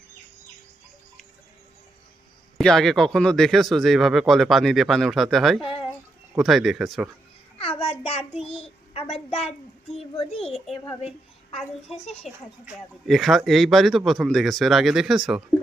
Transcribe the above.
কি আগে কখনো দেখেছো যে এইভাবে কলে পানি দিয়ে পানি উঠাতে হয়? হ্যাঁ। কোথায় দেখেছো? আমার দাদি বলি এভাবে পানি উঠেছে, সেখান থেকে আমি। এইবারই তো প্রথম দেখেছো, এর আগে দেখেছো?